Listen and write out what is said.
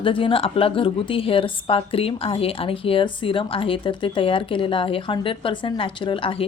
पद्धतीनं आपला घरगुती hair spa cream आहे आणि हेअर सिरम आहे, तर ते तयार केलेलं आहे. 100% नॅचरल आहे.